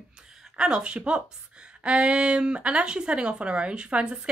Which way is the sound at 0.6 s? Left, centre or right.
Centre.